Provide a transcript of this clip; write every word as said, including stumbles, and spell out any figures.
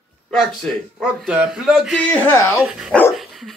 Roxy, what the bloody hell?